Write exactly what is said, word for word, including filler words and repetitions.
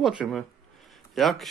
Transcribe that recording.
Zobaczymy, jak.